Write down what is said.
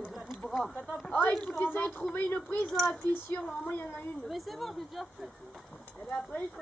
Oh, il faut que tu essayes de trouver une prise dans la fissure. Normalement, il y en a une. Mais c'est bon, j'ai déjà fait. Et ben après, il faut